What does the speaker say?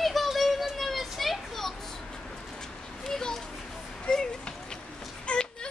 Spiegel u in de wc-pot. Spiegel u in de